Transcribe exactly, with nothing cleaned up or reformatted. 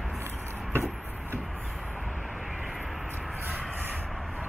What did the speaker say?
(no speech)